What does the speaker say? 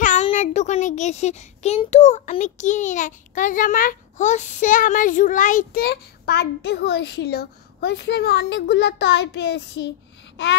খেলনার দোকানে গেছি, কিন্তু আমি কিনি নাই, কারণ আমার জুলাইতে বার্থডে হয়েছিল, আমি অনেকগুলো টয় পেয়েছি।